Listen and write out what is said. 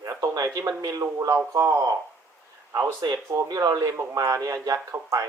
เดี๋ยวตรงไหนที่มันมีรูเราก็ เอาเศษโฟมที่เราเล็มออกมาเนี่ยยัดเข้าไป